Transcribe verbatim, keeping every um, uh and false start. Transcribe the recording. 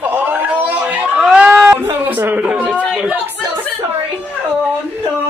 Oh, no! Oh, I look so sorry. Oh no!